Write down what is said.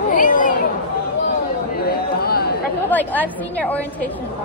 Really? Are people like, I've seen your orientation.